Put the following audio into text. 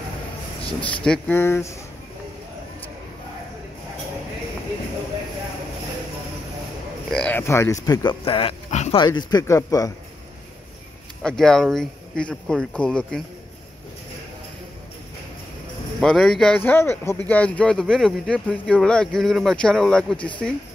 Some stickers. Yeah, I'll probably just pick up that. I'll probably just pick up a gallery. These are pretty cool looking. Well, there you guys have it. Hope you guys enjoyed the video. If you did, please give it a like. If you're new to my channel, like what you see.